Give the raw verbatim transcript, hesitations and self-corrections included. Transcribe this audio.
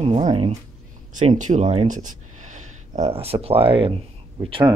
Line, same two lines. It's uh, supply and return.